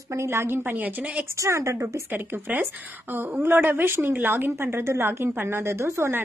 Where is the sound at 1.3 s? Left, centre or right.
Right.